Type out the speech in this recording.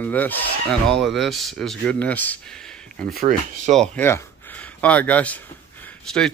This and all of this is goodness and free. So yeah. All right, guys, stay.